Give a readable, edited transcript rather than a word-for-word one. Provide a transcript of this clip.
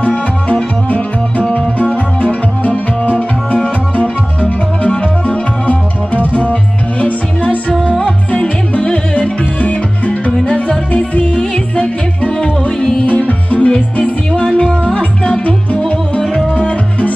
Ieșim la joc să ne învârtim, până zor de zi să chefuim. Este ziua noastră tuturor.